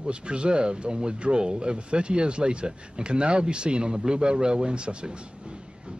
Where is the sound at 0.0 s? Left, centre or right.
Right.